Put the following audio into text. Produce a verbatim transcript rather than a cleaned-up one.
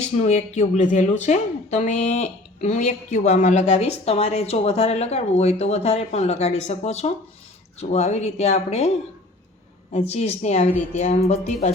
ચીઝનું એક ક્યુબ લીધેલું છે. તમે હું એક ક્યુબ આમાં લગાવીશ, તમારે જો વધારે લગાડવું હોય તો વધારે પણ લગાડી શકો છો. જો આવી રીતે આપણે ચીઝને આવી રીતે આમ બધી બાજુ.